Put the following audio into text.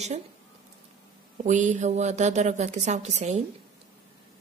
وهو ده درجة 99.